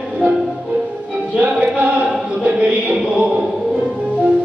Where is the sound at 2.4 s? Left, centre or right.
Right.